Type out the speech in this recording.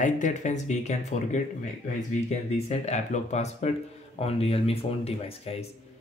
Like that friends, we can forget guys, we can reset AppLock password on Realme phone device guys.